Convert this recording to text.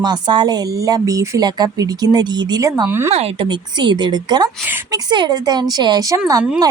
മസാലയെല്ലാം ബീഫിലൊക്കെ പിടിക്കുന്ന രീതിയിൽ നന്നായിട്ട് മിക്സ് ചെയ്തെടുക്കണം. മിക്സ് ചെയ്തെടുത്തതിന് ശേഷം നന്നായി.